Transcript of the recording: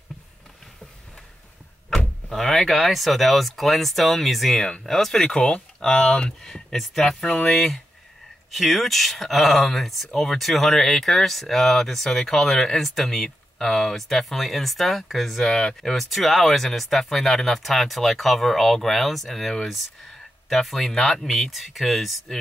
Alright guys, so that was Glenstone Museum. That was pretty cool. It's definitely huge. It's over 200 acres. So they call it an Insta meet. It's definitely Insta because it was 2 hours and it's definitely not enough time to like cover all grounds. And it was definitely not meet because